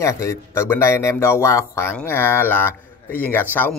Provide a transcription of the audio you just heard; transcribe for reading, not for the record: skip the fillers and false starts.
Thì từ bên đây anh em đo qua khoảng là cái viên gạch 60.